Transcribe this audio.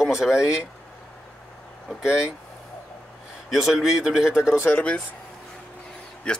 Como se ve ahí. Ok. Yo soy Luis de Luis GT Cross Service. Y